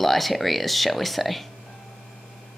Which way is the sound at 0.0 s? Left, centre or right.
Centre.